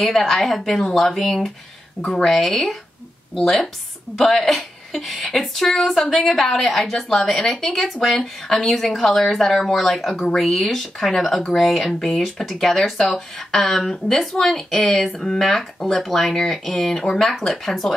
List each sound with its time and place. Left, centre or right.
0.0 s a woman's voice: centre
2.2 s speech: centre
11.9 s speech: centre
12.2 s speech: centre